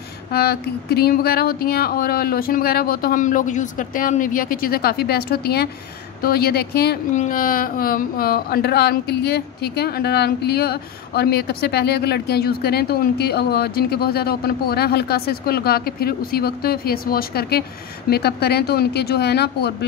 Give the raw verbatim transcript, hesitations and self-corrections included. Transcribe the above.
Cream वगैरह होती हैं और लोशन वगैरह, वो तो हम लोग यूज़ करते हैं और निविया की चीज़ें काफ़ी बेस्ट होती हैं। तो ये देखें अंडर आर्म के लिए, ठीक है, अंडर आर्म के लिए और मेकअप से पहले अगर लड़कियां यूज़ करें तो उनके जिनके बहुत ज़्यादा ओपन पोर हैं, हल्का से इसको लगा के फिर उसी वक्त फेस वॉश करके मेकअप करें तो उनके जो है ना पोर।